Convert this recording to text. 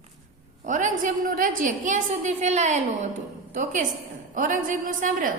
ઔરંગઝેબનું રાજ્ય ક્યાં સુધી ફેલાયેલું હતું? તો કે ઔરંગઝેબનું સામ્રાજ્ય.